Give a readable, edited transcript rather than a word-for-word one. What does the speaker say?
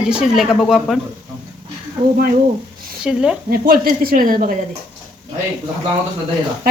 भाजी शिजले का बघू आपण. ओ my ओ. शिजले. नाही, पोळतेच ते शिळ्या बघायच्या आधी. तुझा हात लावतच ना दहीला.